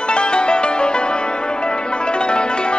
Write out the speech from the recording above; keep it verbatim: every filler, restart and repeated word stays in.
(no speech)